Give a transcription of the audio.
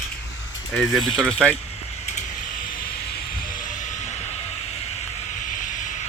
এই যে ভিতরের সাইড।